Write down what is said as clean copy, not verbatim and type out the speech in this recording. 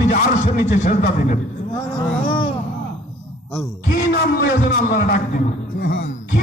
আরশের নিচে সেজদা দিবেন। কি নাম লইয়া যেন আল্লাহর ডাক দিব, কি?